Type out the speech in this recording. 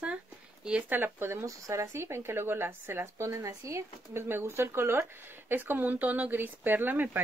Y esta la podemos usar así, ven que luego se las ponen así. Pues me gustó el color, es como un tono gris perla, me parece.